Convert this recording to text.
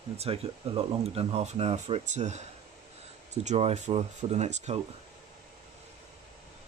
It'll take a lot longer than half an hour for it to dry for the next coat.